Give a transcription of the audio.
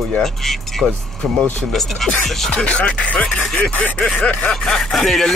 Yeah, because promotion. Play the.